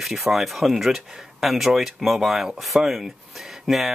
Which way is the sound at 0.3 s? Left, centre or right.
Centre.